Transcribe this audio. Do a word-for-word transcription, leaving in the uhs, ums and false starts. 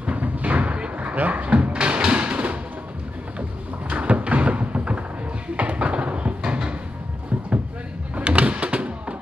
Ja.